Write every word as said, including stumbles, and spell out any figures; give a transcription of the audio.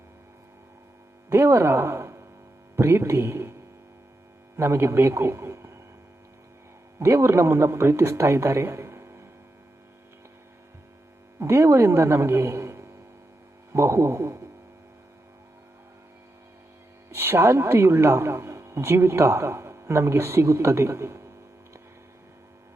ದೇವರ ಪ್ರೀತಿ ನಮಗೆ ಬೇಕು. ದೇವರು ನಮ್ಮನ್ನು ಪ್ರೀತಿಸ್ತಾ ಇದ್ದಾರೆ. ದೇವರಿಂದ ನಮಗೆ ಬಹು ಶಾಂತಿಯುಳ್ಳ ಜೀವಿತ ನಮಗೆ ಸಿಗುತ್ತದೆ.